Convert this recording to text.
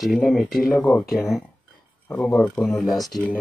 സ്റ്റീലിന്റെ മെറ്റീരിയലൊക്കെ ഓക്കെയാണ്, അപ്പോൾ കുഴപ്പമൊന്നുമില്ല. സ്റ്റീലിന്റെ.